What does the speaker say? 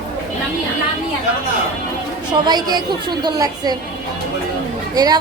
সবাইকে খুব সুন্দর লাগছে। এরা।